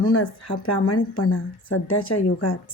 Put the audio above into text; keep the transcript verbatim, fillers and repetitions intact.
म्हणूनच हा प्रामाणिकपणा सध्याच्या युगात.